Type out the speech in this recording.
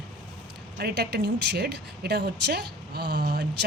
আর এটা একটা nude shade, এটা হচ্ছে।